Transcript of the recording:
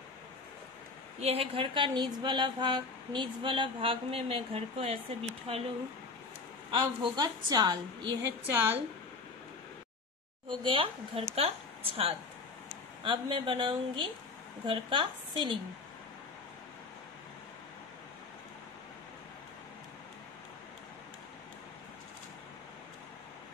यह है घर का नीच वाला भाग। नीच वाला भाग में मैं घर को ऐसे बिठा लूँ। अब होगा चाल। यह है चाल, हो गया घर का छत। अब मैं बनाऊंगी घर का सीलिंग।